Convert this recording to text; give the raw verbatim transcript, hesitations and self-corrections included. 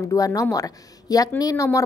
Dua nomor, yakni nomor.